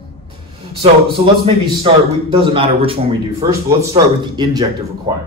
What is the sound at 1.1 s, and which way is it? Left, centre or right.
Speech, centre.